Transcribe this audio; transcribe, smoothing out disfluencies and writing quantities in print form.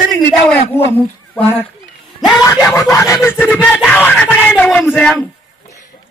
Ni dawa ya kuua mtu kwa haraka. Namwambia mtu wa chemist, nipe dawa, nataka ende uwe mzee yangu.